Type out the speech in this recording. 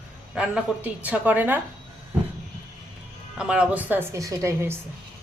রান্না করতে ইচ্ছা করে না। আমার অবস্থা আজকে সেটাই হয়েছে।